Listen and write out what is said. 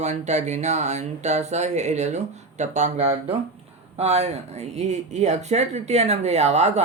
ದಿನ ಅಂತ ಸಹ ಹೇಳಲು ತಪ್ಪಾಗಲಾರ್ದು. ಈ ಅಕ್ಷಯ ತೃತೀಯ ನಮಗೆ ಯಾವಾಗ.